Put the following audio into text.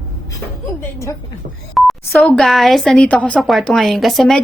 Hindi, joke lang. So guys, nandito ako sa kwarto ngayon kasi medyo